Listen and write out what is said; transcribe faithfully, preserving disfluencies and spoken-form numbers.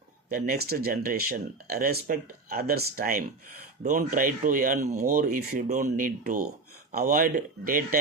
the next generation. Respect others' time. Don't try to earn more if you don't need to. Avoid daytime.